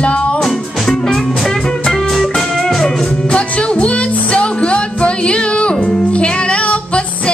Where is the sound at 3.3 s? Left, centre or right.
Left.